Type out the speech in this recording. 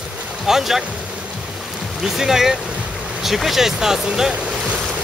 Ancak misinayı çıkış esnasında